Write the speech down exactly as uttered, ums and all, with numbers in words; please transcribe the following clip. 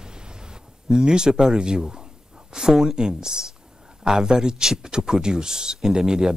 Newspaper review, phone-ins are very cheap to produce in the media.